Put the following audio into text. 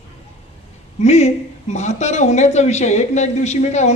मी म्हातारा होण्याचा विषय, एक ना एक दिवशी मी काय होणार?